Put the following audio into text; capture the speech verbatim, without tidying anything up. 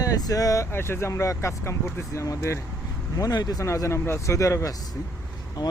এসে এসে যে আমরা কাজ কাম করতেছি, আমাদের মনে হইতেছে না যেন আমরা সৌদি আরবে আসছি।